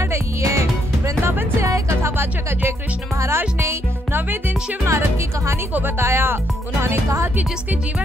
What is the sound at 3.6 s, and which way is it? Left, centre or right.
Speech, right.